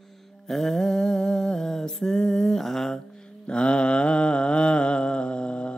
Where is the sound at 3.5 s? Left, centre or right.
Left.